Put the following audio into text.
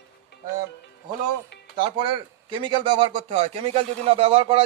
হলো তারপরে কেমিক্যাল ব্যবহার করতে হয়। কেমিক্যাল যদি না ব্যবহার করা